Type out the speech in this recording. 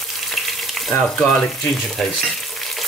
Our garlic ginger paste.